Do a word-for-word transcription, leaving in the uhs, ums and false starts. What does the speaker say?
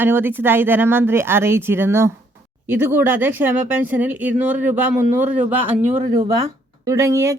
അനുവദിച്ചതായി ധനമന്ത്രി അറിയിച്ചിരുന്നു. ഇതുകൂടാതെ ക്ഷേമ പെൻഷനിൽ ഇരുന്നൂറ് രൂപ, മുന്നൂറ് രൂപ, അഞ്ഞൂറ് രൂപ തുടങ്ങിയ.